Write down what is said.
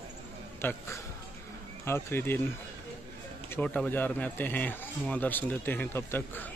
तक आखिरी दिन छोटा बाजार में आते हैं, वहाँ दर्शन देते हैं। तब तक।